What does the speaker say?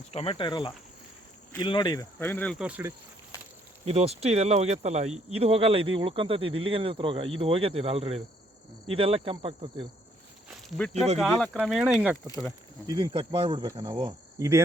Tomato ಇರಲ್ಲ. ಇಲ್ಲಿ ನೋಡಿ, ಇದು ರವೀಂದ್ರ, ಇಲ್ಲಿ ತೋರಿಸಿಡಿ. ಇದು ಅಷ್ಟು ಇದೆಲ್ಲ ಹೋಗೈತಲ್ಲ, ಇದು ಹೋಗಲ್ಲ, ಇದು ಉಳ್ಕೊಂತೈತಿ. ಇದು ಇಲ್ಲಿಗೆ ನಿಲ್ತ ರೋಗ. ಇದು ಹೋಗೈತಿ, ಇದು ಆಲ್ರೆಡಿ. ಇದೆಲ್ಲ ಕೆಂಪಾಗ್ತತಿ. ಇದು ಬಿಟ್ಟರೆ ಕಾಲಕ್ರಮೇಣ ಹಿಂಗಾಗ್ತದೆ. ಇದನ್ನ ಕಟ್ ಮಾಡಿಬಿಡ್ಬೇಕಾ ನಾವು? ಇದೇನು?